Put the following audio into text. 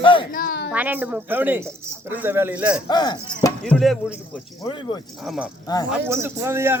12:32. பிறந்த வேலையில இருளே மூழ்கி போச்சு. மூழ்கி போச்சு. ஆமா. அப்ப வந்து குழந்தையாக.